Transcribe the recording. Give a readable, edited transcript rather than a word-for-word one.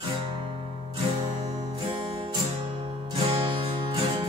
(no speech)